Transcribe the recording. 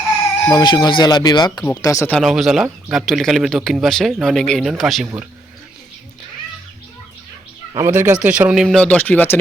ময়মনসিংহ জেলা বিভাগ, মুক্তাগাছা থানা উপজেলা, গাবতলী কালীবাড়ির দক্ষিণ পাশে, ৯ নং ইউনিয়ন, কাশিমপুর। আমাদের কাছ থেকে সর্বনিম্ন 10 পিস বাচ্চা।